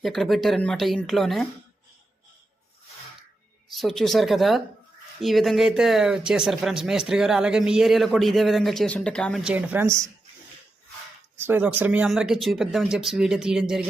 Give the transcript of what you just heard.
ఇక్కడ పెట్టారనమాట ఇంట్లోనే. సో చూసారు కదా, ఈ విధంగా అయితే చేశారు ఫ్రెండ్స్ మేస్త్రి గారు. అలాగే మీ ఏరియాలో కూడా ఇదే విధంగా చేస్తుంటే కామెంట్ చేయండి ఫ్రెండ్స్. సో ఇది ఒకసారి మీ అందరికీ చూపిద్దామని చెప్పి వీడియో తీయడం జరిగింది.